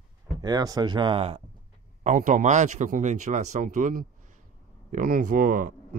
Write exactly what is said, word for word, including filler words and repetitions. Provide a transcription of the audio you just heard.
Essa já automática, com ventilação tudo. Eu não vou.